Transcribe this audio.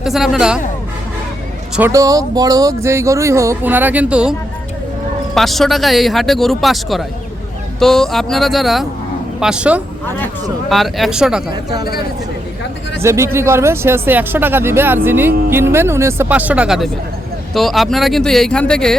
দেখতেছেন আপনারা, ছোট হোক বড় হোক যেই গরুই হোক, ওনারা কিন্তু 500 টাকা এই হাটে গরু পাস করায়। তো আপনারা যারা 500 আর 100 টাকা যে বিক্রি করবে সে হচ্ছে 100 টাকা দিবে, আর যিনি কিনবেন উনি হচ্ছে 500 টাকা দেবে। তো আপনারা কিন্তু এইখান থেকে।